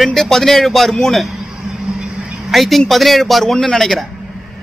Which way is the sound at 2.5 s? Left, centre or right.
Centre.